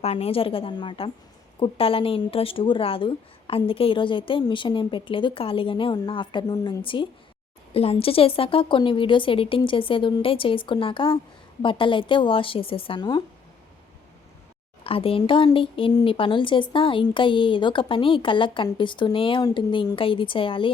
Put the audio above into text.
పనే జరగదన్నమాట. కుట్టాలనే ఇంట్రెస్ట్ కూడా రాదు. అందుకే ఈరోజు అయితే మిషన్ ఏం పెట్టలేదు, ఖాళీగానే ఉన్నా ఆఫ్టర్నూన్ నుంచి. లంచ్ చేశాక కొన్ని వీడియోస్ ఎడిటింగ్ చేసేది ఉంటే చేసుకున్నాక బట్టలు అయితే వాష్ చేసేసాను. అదేంటో అండి, ఎన్ని పనులు చేసినా ఇంకా ఏదో ఒక పని కళ్ళకు కనిపిస్తూనే ఉంటుంది. ఇంకా ఇది చేయాలి.